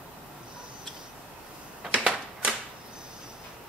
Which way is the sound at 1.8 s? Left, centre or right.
Right.